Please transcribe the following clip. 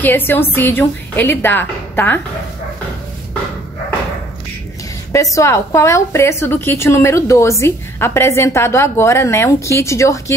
Que esse Oncidium ele dá, tá? Pessoal, qual é o preço do kit número 12, apresentado agora, né? Um kit de orquídea.